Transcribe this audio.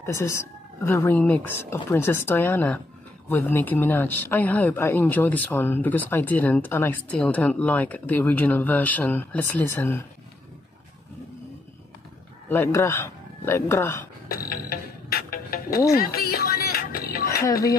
This is the remix of Princess Diana with Nicki Minaj. I hope I enjoy this one because I didn't and I still don't like the original version. Let's listen. Like gra, like gra. Ooh. Heavy.